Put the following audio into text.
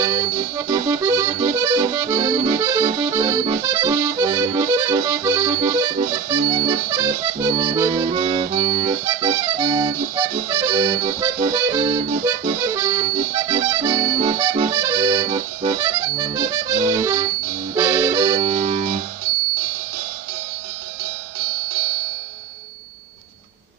(no speech)